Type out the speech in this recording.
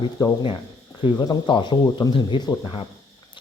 บิ๊กโจ๊กเนี่ยคือก็ต้องต่อสู้จนถึงที่สุดนะครับ